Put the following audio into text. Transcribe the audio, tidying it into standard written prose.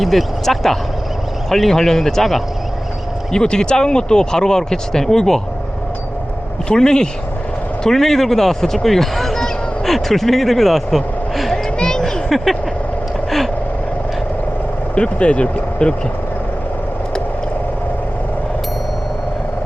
근데 작다. 걸리긴 걸렸는데 작아. 이거 되게 작은 것도 바로바로 캐치되네. 어이구, 돌멩이 들고 나왔어, 쭈꾸미가. 돌멩이 들고 나왔어. 돌멩이. 이렇게 빼야지, 이렇게. 이렇게.